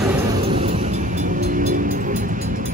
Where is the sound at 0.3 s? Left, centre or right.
Centre.